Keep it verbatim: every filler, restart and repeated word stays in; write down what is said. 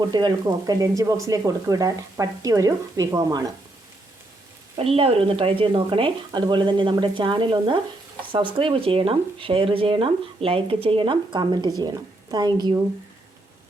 കുട്ടികൾക്കും ഒക്കെ ലഞ്ച് ബോക്സിലേക്ക് കൊടുത്തു വിടാൻ പറ്റിയൊരു വിഭവമാണ്. എല്ലാവരും ഒന്ന് ട്രൈ ചെയ്ത് നോക്കണേ. അതുപോലെ തന്നെ നമ്മുടെ ചാനൽ ഒന്ന് സബ്സ്ക്രൈബ് ചെയ്യണം, ഷെയർ ചെയ്യണം, ലൈക്ക് ചെയ്യണം, കമൻറ്റ് ചെയ്യണം. Thank.